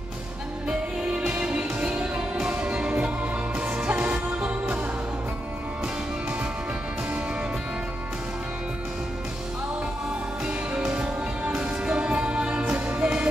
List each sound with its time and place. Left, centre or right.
0.7 s music: centre
10.4 s music: centre